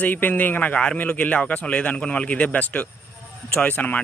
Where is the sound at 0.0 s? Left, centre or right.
Left.